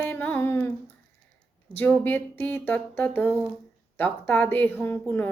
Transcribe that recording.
যো বেত্তি তত্তত তক্তা দেহং।